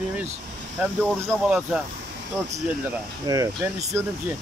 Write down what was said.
Hem de orijinal balata 450 lira. Evet. Ben istiyorum ki.